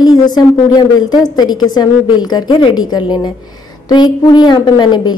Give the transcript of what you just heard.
जैसे हम पूड़ियाँ बेलते हैं उस तरीके से हमें बेल करके रेडी कर लेना है। तो एक पूड़ी यहाँ पे मैंने बेल